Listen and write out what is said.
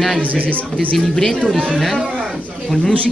Desde el libreto original, con música.